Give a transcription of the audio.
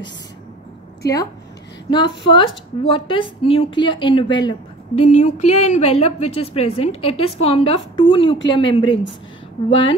Clear? Now first, what is nuclear envelope? The nuclear envelope which is present, it is formed of two nuclear membranes. One